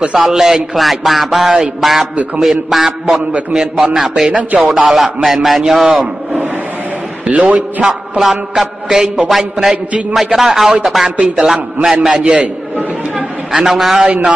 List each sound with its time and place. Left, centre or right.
0.1 s a man's voice: centre
4.4 s a man's voice: right
4.9 s a man's voice: centre
7.2 s a man's voice: right
8.2 s a man's voice: centre
13.5 s a man's voice: centre
14.0 s a sound: right